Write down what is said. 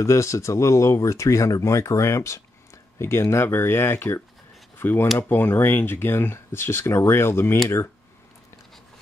This, it's a little over 300 microamps. Again, not very accurate. If we went up on range again, it's just going to rail the meter.